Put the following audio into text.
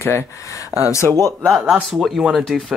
Okay, so that's what you want to do for